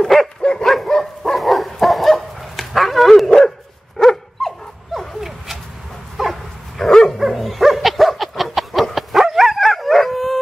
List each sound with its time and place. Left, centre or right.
0.0 s dog: centre
0.4 s dog: left
0.8 s dog: centre
6.1 s dog: centre
6.8 s dog: centre